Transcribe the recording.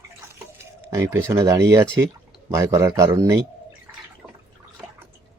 আমি পেছনে দাঁড়িয়ে আছি, ভয় করার কারণ নেই।